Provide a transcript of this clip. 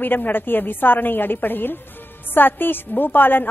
நடத்திய விசாரணை அடிப்படையில் சதீஷ், பூபாலன்